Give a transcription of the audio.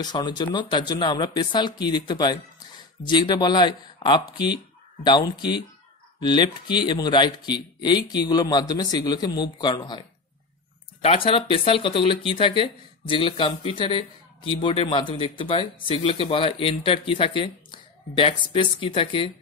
সরানোর জন্য, তার জন্য আমরা স্পেশাল কি দেখতে পাই, যেটা বলা হয় up key, down key, left key এবং রাইট কি। এই কিগুলোর মাধ্যমে সেগুলোকে মুভ করানো হয়। তাছাড়া স্পেশাল কতগুলো কি থাকে যেগুলো কম্পিউটারে কিবোর্ডের মাধ্যমে দেখতে পাই, সেগুলোকে বলা হয় এন্টার কি থাকে, ব্যাকস্পেস কি থাকে।